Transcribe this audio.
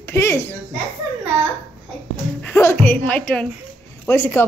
Piss. That's enough, I think. Okay, my turn. Where's the cup?